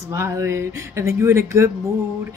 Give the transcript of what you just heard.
Smiling, and then you're in a good mood.